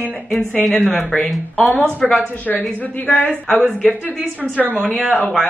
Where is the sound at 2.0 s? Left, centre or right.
Centre.